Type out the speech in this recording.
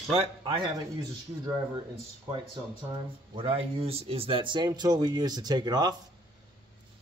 But I haven't used a screwdriver in quite some time. What I use is that same tool we use to take it off.